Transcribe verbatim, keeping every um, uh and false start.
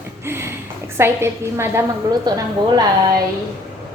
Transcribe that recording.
Excited si Madam magluto ng gulay.